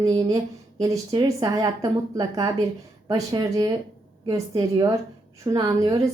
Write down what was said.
Geliştirirse hayatta mutlaka bir başarı gösteriyor. Şunu anlıyoruz.